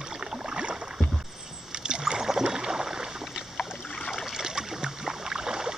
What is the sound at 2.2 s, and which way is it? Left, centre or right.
Boat, centre.